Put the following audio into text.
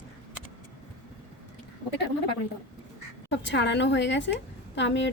প্রত্যেকটা এরকমভাবে বার করে নিতে হবে। সব ছাড়ানো হয়ে গেছে। তো আমি।